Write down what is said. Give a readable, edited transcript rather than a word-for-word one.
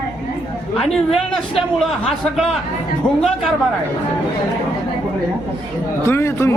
आणि वेळ नसल्यामुळं हा सगळा भोंगळ कारभार आहे. तुम्ही.